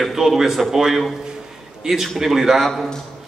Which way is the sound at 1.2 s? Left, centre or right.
Centre.